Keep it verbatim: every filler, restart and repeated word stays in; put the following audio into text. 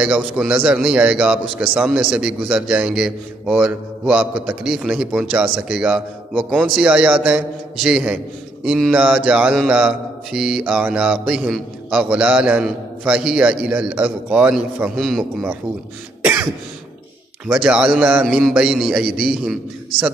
आएगा, उसको नज़र नहीं आएगा, आप उसके सामने से भी गुज़र जाएंगे और वो आपको तकलीफ़ नहीं पहुंचा सकेगा। वो कौन सी आयात हैं? ये हैं, इन्ना जअलना फ़ी आनाक़िहिम अग़लालन फ़हिया इलल अज़क़ानि फ़हुम मुक़महून वजअलना मिन बैनी अयदीहिम।